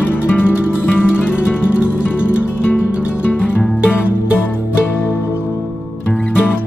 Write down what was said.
(no speech)